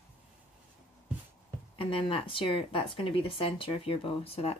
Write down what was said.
And then that's going to be the center of your bow. So